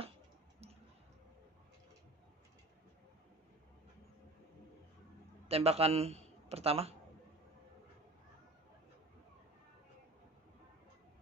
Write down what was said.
Tembakan pertama.